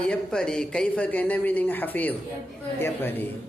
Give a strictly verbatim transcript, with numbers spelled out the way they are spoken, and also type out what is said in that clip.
எப்படி. கைஃபக்கு என்ன மீனிங் ஹஃபீஸ்? எப்படி.